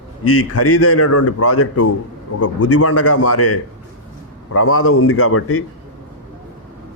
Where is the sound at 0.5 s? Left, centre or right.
Left.